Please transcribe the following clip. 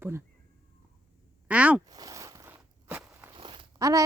พุ่นน่ะ อ้าว อะไร